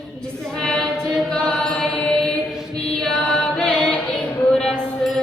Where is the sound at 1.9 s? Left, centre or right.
Centre.